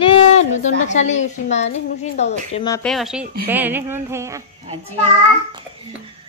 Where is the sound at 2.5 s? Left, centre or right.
Centre.